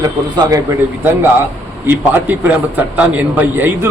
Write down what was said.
కొనసాగబడే విధంగా ఈ పార్టీ ఫిరాయింపు చట్టాన్ని 85.